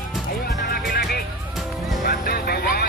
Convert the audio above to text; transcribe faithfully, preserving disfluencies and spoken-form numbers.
Ayo anak laki-laki, bantu bawa.